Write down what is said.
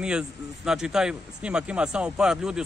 Nije, znači taj snimak ima samo par ljudi.